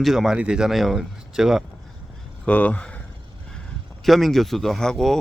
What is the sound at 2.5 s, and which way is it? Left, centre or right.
Speech, centre.